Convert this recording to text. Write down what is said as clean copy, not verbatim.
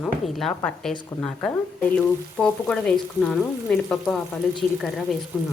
ఇలా పట్టేసుకున్నాక పోపు కూడా వేసుకున్నాను. మినపప్పు, ఆవాలు, జీలకర్ర వేసుకున్నాను.